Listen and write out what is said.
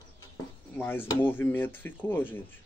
Mais movimento ficou, gente.